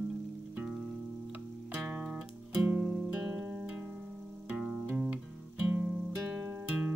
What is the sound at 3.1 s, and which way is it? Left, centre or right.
Music, centre.